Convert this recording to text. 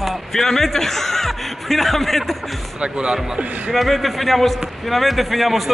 Finalmente, finalmente Traggo l'arma. Finalmente finiamo sto.